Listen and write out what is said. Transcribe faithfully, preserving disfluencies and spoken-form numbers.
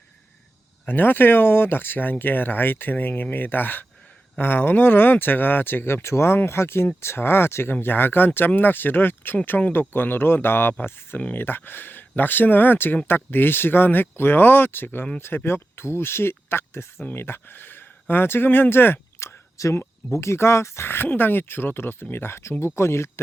안녕하세요. 낚시관계 라이트닝입니다. 아, 오늘은 제가 지금 조황 확인차 지금 야간 짬낚시를 충청도권으로 나와봤습니다. 낚시는 지금 딱 네 시간 했고요. 지금 새벽 두 시 딱 됐습니다. 아, 지금 현재 지금 모기가 상당히 줄어들었습니다. 중부권 일대.